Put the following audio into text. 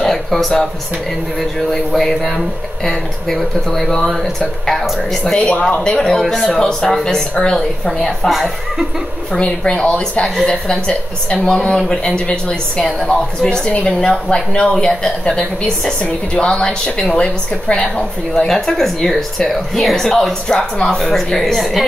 Like post office and individually weigh them, and they would put the label on, and it took hours. Like, wow. They would open the post office early for me at 5 for me to bring all these packages there for them to, and one woman would individually scan them all, because we just didn't even know yet that there could be a system. You could do online shipping. The labels could print at home for you. Like that took us years too. Years. Oh, it's dropped them off for years.